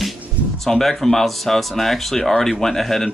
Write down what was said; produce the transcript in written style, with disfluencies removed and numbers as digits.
So I'm back from Miles' house, and I actually already went ahead and